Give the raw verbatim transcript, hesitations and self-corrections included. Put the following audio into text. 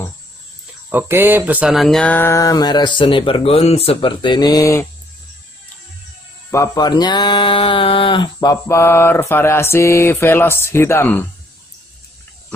Oke, pesanannya merek Sniper Gun seperti ini. Paparnya papar variasi velos hitam.